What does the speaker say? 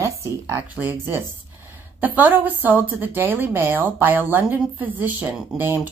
Nessie actually exists. The photo was sold to the Daily Mail by a London physician named